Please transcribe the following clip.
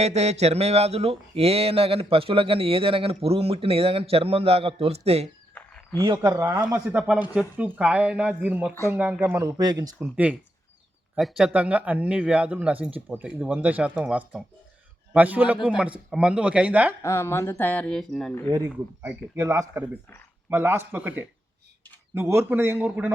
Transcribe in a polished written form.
అయితే చర్మ వ్యాధులు ఏ అయినా కానీ, పశువులకు కానీ ఏదైనా కానీ పురుగు ముట్టిన ఏదైనా కానీ చర్మం దాకా తొలిస్తే ఈ యొక్క రామసీతఫలం చెట్టు కాయైనా దీన్ని మొత్తం కనుక మనం ఉపయోగించుకుంటే ఖచ్చితంగా అన్ని వ్యాధులు నశించిపోతాయి. ఇది 100% వాస్తవం. పశువులకు మందు ఓకే అయిందా? మందు తయారు చేసిందండి. Very good. అయితే ఇక లాస్ట్ కనిపెట్టు. మా లాస్ట్ ఒకటే, నువ్వు కోరుకున్నది ఏం కోరుకుంటున్నావు?